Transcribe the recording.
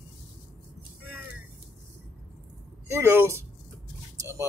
Who knows? I'm